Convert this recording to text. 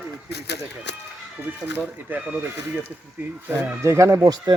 এই সিঁড়িটা দেখেন, খুবই সুন্দর। এটা এখনো রেখে দিয়েছে স্মৃতি হিসেবে। হ্যাঁ, যেখানে বসতেন।